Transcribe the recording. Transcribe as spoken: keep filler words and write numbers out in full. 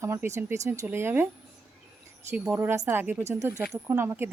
আমার পেছন পেছন চলে যাবে সেই বড় রাস্তার আগে পর্যন্ত, যতক্ষণ আমাকে।